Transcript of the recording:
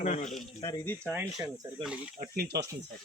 Sir ఇది joint channel sir, ఇదిగోండి, అటు నుంచి వస్తుంది సార్.